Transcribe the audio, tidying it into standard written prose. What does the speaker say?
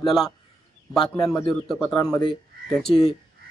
आपल्याला बातम्यांमध्ये, वृत्तपत्रांमध्ये त्यांची.